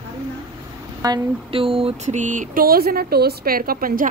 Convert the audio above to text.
1 2 3 toes है ना, toes पैर का पंजा।